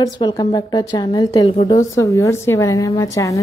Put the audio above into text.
Welcome back to our channel Telugu Dose. So viewers, ఎవరైనా మా channel